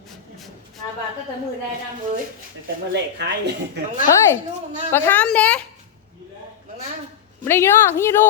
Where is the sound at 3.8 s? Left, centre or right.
Right.